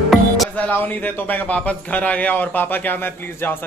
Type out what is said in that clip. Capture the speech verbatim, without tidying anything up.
बस अलाउ नहीं थे तो मैं वापस घर आ गया। और पापा क्या मैं प्लीज़ जा सकता।